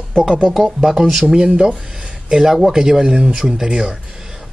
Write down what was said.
Poco a poco va consumiendo el agua que lleva en su interior.